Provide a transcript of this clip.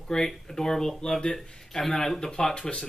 Great, adorable, loved it. And then the plot twist.